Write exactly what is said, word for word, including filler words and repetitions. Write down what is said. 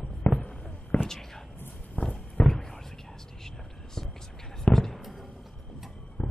Hey Jacob, can we go to the gas station after this? Because I'm kind of thirsty.